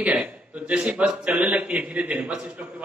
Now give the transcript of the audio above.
है, तो जैसी बस चलने लगती है धीरे धीरे, बस स्टॉप के।